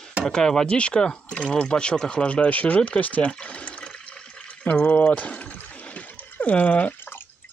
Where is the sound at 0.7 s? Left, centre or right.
Left.